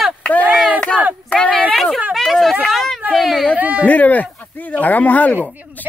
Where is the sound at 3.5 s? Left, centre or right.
Right.